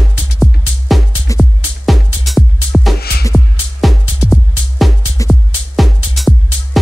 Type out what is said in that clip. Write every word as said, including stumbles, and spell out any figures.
(no speech)